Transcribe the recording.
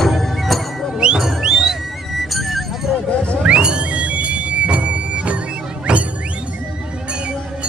हाम्रो दर्शक।